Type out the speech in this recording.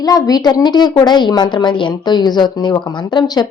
ఇలా వీటన్నిటికీ కూడా ఈ మంత్రం అనేది ఎంతో యూజ్ అవుతుంది. ఒక మంత్రం.